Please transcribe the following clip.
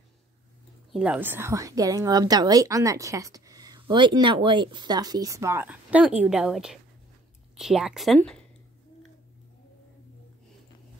He loves getting rubbed out right on that chest. Right in that white fluffy spot. Don't you, Doge? Jackson.